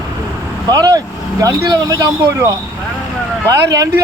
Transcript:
സാറേ, 2 കിലോ വെണ്ടയ്ക്ക് 50 രൂപ. പയർ 2.